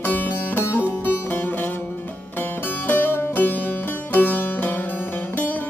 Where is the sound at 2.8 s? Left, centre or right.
Left.